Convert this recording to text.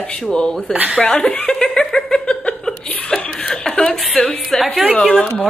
Sexual with like brown hair. I look so sexual. I feel like you look more